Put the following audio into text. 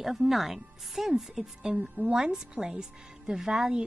of 9. Since it's in ones place, the value